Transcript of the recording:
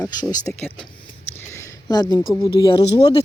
Так що ось таке. Ладненько буду я розводити.